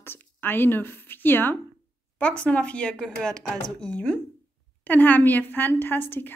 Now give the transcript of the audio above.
Eine 4. Box Nummer 4 gehört also ihm. Dann haben wir Fantastica.